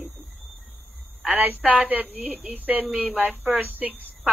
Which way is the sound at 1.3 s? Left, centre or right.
Right.